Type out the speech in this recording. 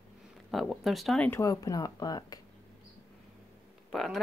Like, they're starting to open up, like. But I'm going